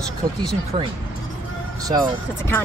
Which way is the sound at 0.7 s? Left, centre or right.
Centre.